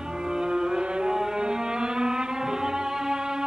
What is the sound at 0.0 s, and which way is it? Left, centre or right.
Music, right.